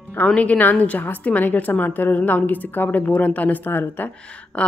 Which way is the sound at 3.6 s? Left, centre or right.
Left.